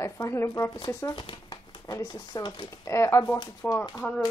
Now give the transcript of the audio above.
I finally brought a scissor, and this is Sellostick. I bought it for